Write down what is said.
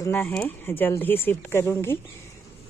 है, जल्द ही शिफ्ट करूँगी।